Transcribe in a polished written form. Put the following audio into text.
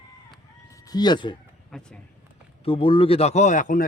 কি আছে? আচ্ছা। তো বললো কি, দেখো এখন।